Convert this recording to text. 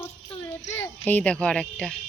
এই দেখো আর একটা।